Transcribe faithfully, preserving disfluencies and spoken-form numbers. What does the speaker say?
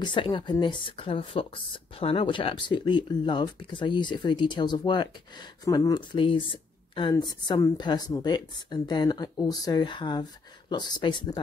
Be setting up in this Cleverflox planner, which I absolutely love because I use it for the details of work, for my monthlies and some personal bits, and then I also have lots of space at the back.